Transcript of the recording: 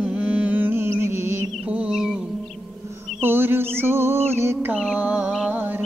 നിൽപ്പൂ ഒരു സൂര്യകാരുണ്യം.